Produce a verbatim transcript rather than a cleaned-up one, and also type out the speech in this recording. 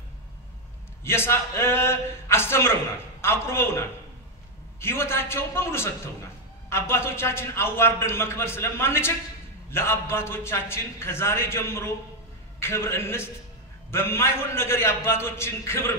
አስተምረውናል፣ አቁርበውናል፣ ህይወታቸውን በሙሉ ሰጥተውናል። አባቶቻችን አዋርደን መክበር ስለማንችል ለአባቶቻችን ከዛሬ ጀምሮ ክብር እንስጥ። በማይሆን ነገር የአባቶችን ክብር።